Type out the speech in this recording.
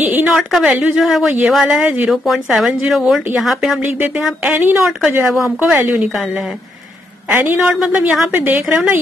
ई not का value जो है वो ये वाला है 0.70 वोल्ट। यहाँ पे हम लिख देते हैं। हम एन ई not का जो है वो हमको वैल्यू निकालना है। एन ई not मतलब यहाँ पे देख रहे हो ना,